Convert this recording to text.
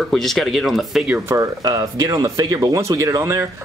We just got to get it on the figure but once we get it on there,